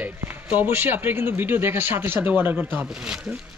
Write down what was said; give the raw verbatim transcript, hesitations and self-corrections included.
তো অবশ্যই আপনার কিন্তু ভিডিও দেখার সাথে সাথে অর্ডার করতে হবে।